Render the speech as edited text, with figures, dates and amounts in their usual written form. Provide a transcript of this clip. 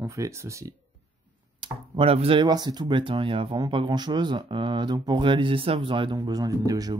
On fait ceci. Voilà, vous allez voir, c'est tout bête, hein, il n'y a vraiment pas grand chose. Donc pour réaliser ça, vous aurez donc besoin d'une Neo Geo.